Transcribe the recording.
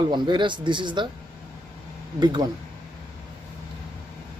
One, whereas this is the big one.